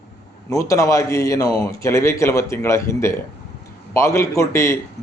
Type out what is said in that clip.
ನೂತನವಾಗಿ ಏನು ಕೆಲವೇ ಕೆಲವು ತಿಂಗಳ ಹಿಂದೆ ಬಾಗಲಕೋಟೆ.